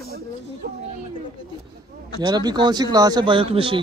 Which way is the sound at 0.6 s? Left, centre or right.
Right.